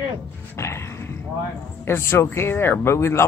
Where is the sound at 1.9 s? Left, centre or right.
Left.